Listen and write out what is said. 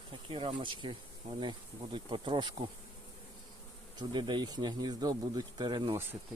Такі рамочки вони будуть потрошку туди, де їхнє гніздо, будуть переносити.